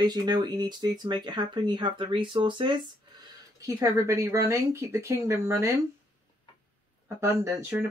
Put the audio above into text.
You know what you need to do to make it happen. You have the resources. Keep everybody running. Keep the kingdom running. Abundance. You're in a